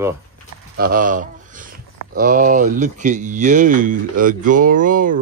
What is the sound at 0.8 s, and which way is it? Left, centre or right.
Speech, centre.